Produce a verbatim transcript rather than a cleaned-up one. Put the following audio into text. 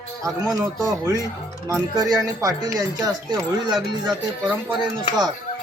आगमन होतं. होळी मानकरी आणि पाटील यांच्या हस्ते होळी लागली जाते परंपरेनुसार.